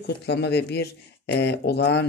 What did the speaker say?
Kutlama ve bir olağan.